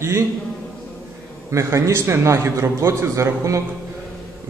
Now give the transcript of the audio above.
І механічне на гідроблоці за рахунок.